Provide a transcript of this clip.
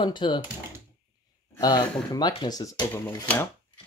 On to Ultra Magnus's other mode now.